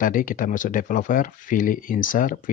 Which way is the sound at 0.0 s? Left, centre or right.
Left.